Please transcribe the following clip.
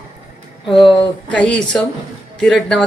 काही इसम तिरट नावात.